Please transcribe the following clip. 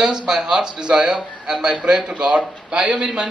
My heart's desire and my prayer to God भाइयों, मेरी मन।